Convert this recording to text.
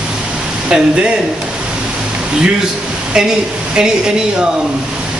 And then use any.